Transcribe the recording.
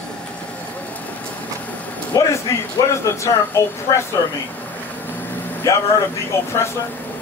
What does the term oppressor mean? You ever heard of the oppressor?